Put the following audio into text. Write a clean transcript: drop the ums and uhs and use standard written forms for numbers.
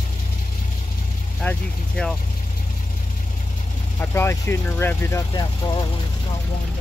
As you can tell, I probably shouldn't have revved it up that far when it's not warmed.